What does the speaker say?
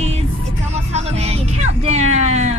It's almost Halloween. And countdown.